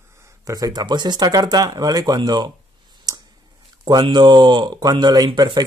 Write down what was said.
Perfecta. Pues esta carta, ¿vale? Cuando la imperfección.